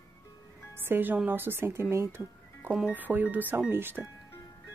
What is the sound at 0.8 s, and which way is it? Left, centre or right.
A woman's voice, right.